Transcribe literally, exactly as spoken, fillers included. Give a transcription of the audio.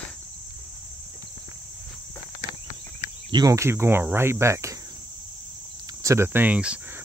You're gonna keep going right back to the things.